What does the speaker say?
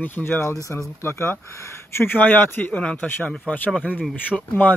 İkinci el aldıysanız mutlaka. Çünkü hayati önem taşıyan bir parça. Bakın dediğim gibi şu